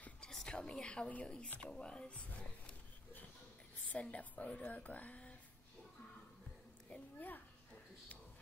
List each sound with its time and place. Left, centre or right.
0.2 s whispering: centre
1.6 s speech: centre
6.9 s a sound: left